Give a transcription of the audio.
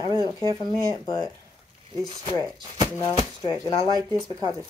I really don't care for mint, but it's stretch, you know, stretch. And I like this because it